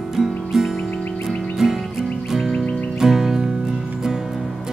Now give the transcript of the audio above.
(no speech)